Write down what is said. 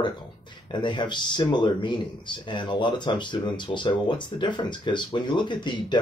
Article, and they have similar meanings. And a lot of times students will say, well, what's the difference? Because when you look at the